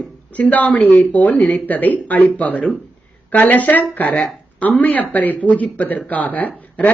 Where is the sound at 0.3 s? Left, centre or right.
Left.